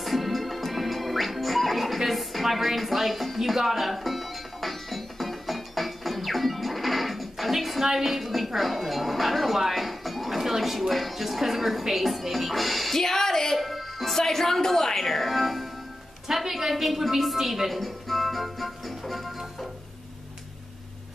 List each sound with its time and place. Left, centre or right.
0.0 s music: centre
13.6 s speech: centre
16.3 s music: centre